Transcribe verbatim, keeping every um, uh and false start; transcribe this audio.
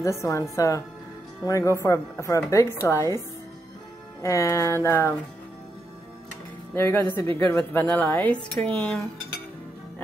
This one, so I'm gonna go for a, for a big slice, and um, there you go. This would be good with vanilla ice cream.